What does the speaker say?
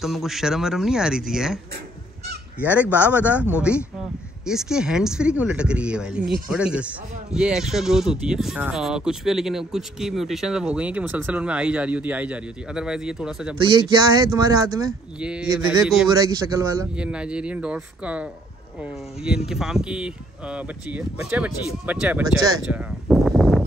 तुम्हें कुछ शर्म वरम नहीं आ रही थी है यार? एक बात बता मोबी, इसकी हैंड्स फ्री क्यों लटक रही है वाली? What is this? ये एक्स्ट्रा ग्रोथ होती है। कुछ पे, लेकिन कुछ की म्यूटेशन अब हो गई है कि मुसलसल उनमें आई जा रही होती है, आई जा रही होती है। अदरवाइज ये थोड़ा सा जब तो ये क्या है तुम्हारे हाथ में? ये विवेक ओबेरॉय की शक्ल वाला, ये नाइजीरियन डॉर्फ का, ये इनके फार्म की बच्ची है। बच्चा है, बच्ची है, बच्चा है, बच्चा है, बच्चा है, हाँ।